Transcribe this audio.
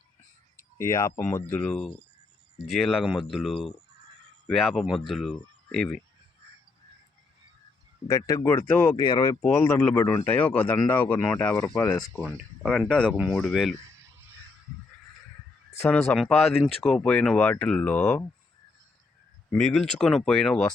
ఈ యాప మొద్దులు, జీలగ మొద్దులు, వేప మొద్దులు ఇవి గట్టిగా కొడితే ఒక 20 పూల దండలు పడి ఉంటాయి. ఒక దండ ఒక 150 రూపాయలు వేసుకోండి, అంటే అదొక 3000. తను సంపాదించుకోపోయిన వాటిల్లో మిగుల్చుకొని పోయిన.